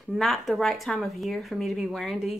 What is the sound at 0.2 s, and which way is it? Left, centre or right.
Speech, centre.